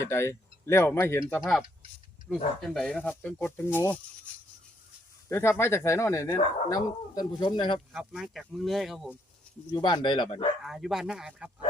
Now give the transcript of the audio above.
ใดแล้วมาเห็นสภาพ รู้สึกจังไดนะครับทั้งกดทั้งงู เดี๋ยวครับมาจากไสนอเนี่ยแนะนำท่านผู้ชมนะครับ ครับมาจากเมืองเลยครับผม อยู่บ้านใดล่ะบัดนี้ อยู่บ้านนาอาจครับ